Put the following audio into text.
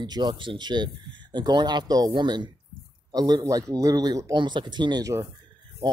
Jerks and shit, and going after a woman, a little, like literally almost like a teenager, or